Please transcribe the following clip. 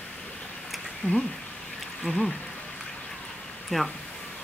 Ja.